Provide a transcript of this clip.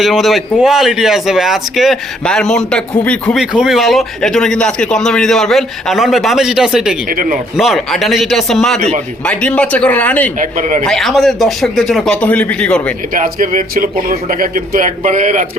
এর মধ্যে ভাই কোয়ালিটি আছে ভাই। আজকে ভাইয়ের মনটা খুবই খুবই খুবই ভালো, এর জন্য কিন্তু আজকে কম দামে নিতে পারবেন। আর নন ভাই, বামে যেটা আছে এটা কি? এটা নর। নর। আর ডানে যেটা আছে মাদি। মাদি। ভাই, ডিম বাচ্চা করে রানিং? একবারে running। ভাই, আমাদের দর্শকদের জন্য কত হইলে বিক্রি করবেন? এটা আজকের রেট ছিল 1500 টাকা, কিন্তু একবারে আজকে।